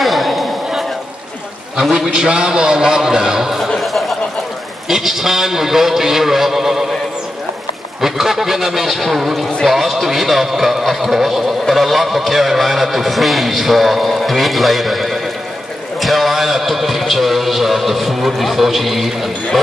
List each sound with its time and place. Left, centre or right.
0.0 s a sound: centre
1.8 s a man's voice: centre
2.1 s a man's voice: right
3.7 s chuckle: centre
4.8 s a man's voice: centre
8.0 s a man's voice: centre